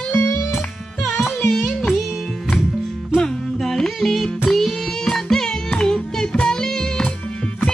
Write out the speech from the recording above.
කාලේනි මංගල්‍යේ කීයද ලෝකතලේ.